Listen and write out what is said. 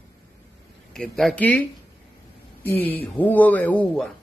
que está aquí, y jugo de uva.